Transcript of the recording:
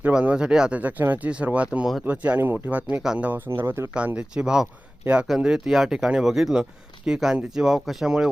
बांधवांसाठी आताच्या क्षणाची सर्वात महत्त्वाची आणि मोठी बातमी कांदा भाव संदर्भातील. कांद्याचे भाव या एकंदरीत या ठिकाणी बघितलं की कांद्याचे भाव कशामुळे.